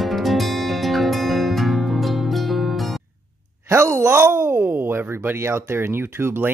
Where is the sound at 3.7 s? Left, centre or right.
Right.